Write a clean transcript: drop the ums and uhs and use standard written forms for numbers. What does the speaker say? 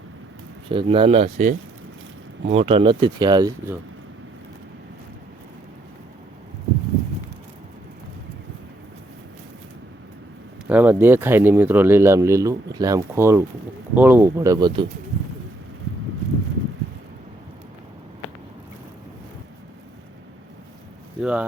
નાના છે, મોટા નથી થયા હજી. જો આમાં દેખાય નહીં મિત્રો લીલામ લીલું, એટલે આમ ખોલવું પડે બધું. જો.